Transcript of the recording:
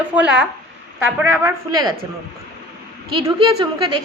ফোলা, তারপরে আবার ফুলে গেছে মুখ। কি ঢুকিয়েছো মুখে দেখি?